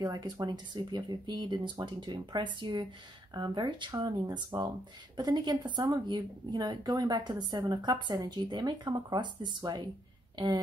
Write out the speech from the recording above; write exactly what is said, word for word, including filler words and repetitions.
Feel like is wanting to sweep you off your feet and is wanting to impress you. Um, very charming as well. But then again, for some of you, you know, going back to the Seven of Cups energy, they may come across this way. And